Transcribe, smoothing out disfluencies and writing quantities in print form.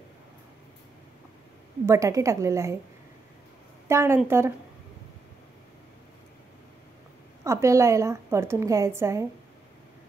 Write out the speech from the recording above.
बटाटे टाकलेले आहे. त्यानंतर आपल्याला याला परतून घ्यायचं आहे.